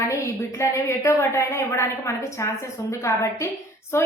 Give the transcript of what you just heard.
కానీ ఈ బిట్లు అనేవి ఎటో గటో అయినా ఇవ్వడానికి మనకి ఛాన్సెస్ ఉంది కాబట్టి సో.